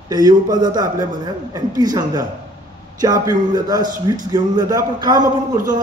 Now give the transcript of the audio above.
ते येवपा जाता आपल्या म्हऱ्यान, MP सांगता च्या पिवंक जाता, स्विट्स घेवंक जाता, पूण काम आपूण करचो ना.